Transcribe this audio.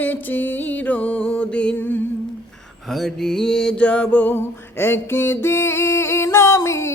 চিরদিন। হারিয়ে যাব একদিন আমি।